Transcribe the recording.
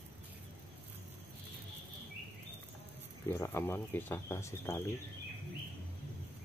Biar aman kita kasih tali.